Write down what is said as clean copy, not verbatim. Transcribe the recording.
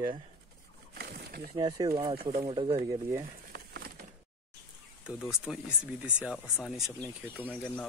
है जिसने ऐसे उगाना छोटा मोटा घर के लिए। तो दोस्तों इस विधि से आप आसानी से अपने खेतों में गन्ना।